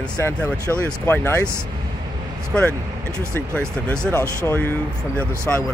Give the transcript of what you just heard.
In Santiago, Chile is quite nice. It's quite an interesting place to visit. I'll show you from the other side what